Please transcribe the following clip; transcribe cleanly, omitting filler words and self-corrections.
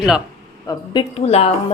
बिट्टूला.